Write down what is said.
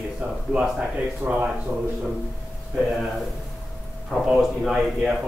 So dual stack extra light solution proposed in IETF.